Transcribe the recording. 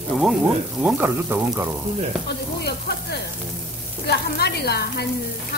원가로 줬다, 원가로. 어제 고기가 컸어요. 그 한 마리가 한